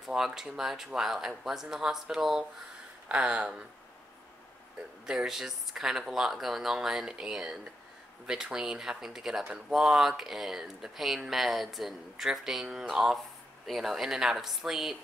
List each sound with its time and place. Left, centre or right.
0.0 s speech: centre
4.7 s speech: centre